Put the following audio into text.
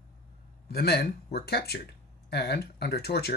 The men were captured and, under torture,